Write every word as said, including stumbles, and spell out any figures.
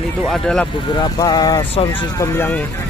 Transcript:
Itu adalah beberapa sound system yang